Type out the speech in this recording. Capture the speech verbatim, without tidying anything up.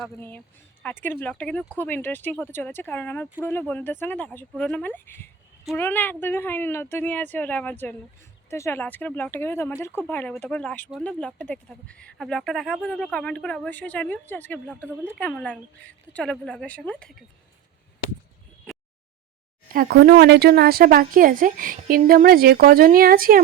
নিয়ে। আজকের ব্লগটা কিন্তু খুব ইন্টারেস্টিং হতে চলেছে, কারণ আমার পুরনো বন্ধুদের সঙ্গে দেখা হচ্ছে। পুরনো মানে পুরনো একদমই হয়নি, নতুনই আছে ওরা আমার জন্য। তো চলো, আজকের ব্লগটা কিন্তু তোমাদের খুব ভালো লাগবে। তোমরা লাস্ট পর্যন্ত ব্লগটা দেখতে থাকো। আর ব্লগটা দেখাবো, তোমরা কমেন্ট করে অবশ্যই জানিও যে আজকের ব্লগটা তোমাদের কেমন লাগলো। তো চলো, ব্লগের সঙ্গে থেকে। এখনও অনেকজন আসা বাকি আছে, কিন্তু আমরা যে কজনই আছি।